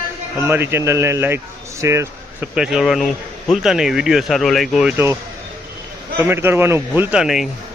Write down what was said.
અમારી ચેનલને like, share, subscribe કરવાનું ભૂલતા નહીં. વિડીયો સારો લાગ્યો હોય તો કમેન્ટ કરવાનું ભૂલતા નહીં.